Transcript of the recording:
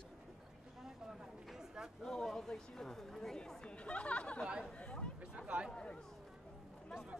Whoa, I was like, she looks familiar. Mr. Kai.